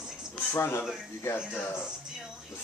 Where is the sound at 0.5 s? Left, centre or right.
Left.